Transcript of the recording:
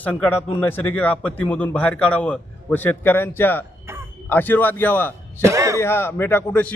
संकटातून, नैसर्गिक आपत्तीमधून बाहेर काढावं व शेतकऱ्यांच्या आशीर्वाद घ्यावा. शेतकरी हा मेटाकुटीशी.